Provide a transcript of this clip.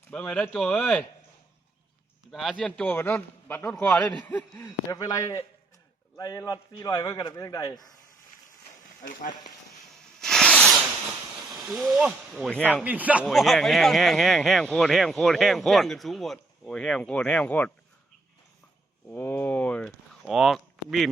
เบิ่งไว้ได้อโจเอ้ย ไปหาเซียนโจบัดโน้นบัดโน้นคอเลยนี่ เดี๋ยวไปไล่ล็อต 400 เบิ่งกันเป็นจังได ไปลูกไป โอ้ โอ้ย แฮง โอ้ย แฮง แฮง แฮง แฮง แฮงโพด แฮงโพด แฮงโพด แฮงขึ้นสูงโพด โอ้ย แฮงโพด แฮงโพด โอ้ย ออกบิน